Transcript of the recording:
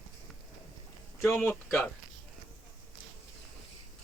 চমৎকার।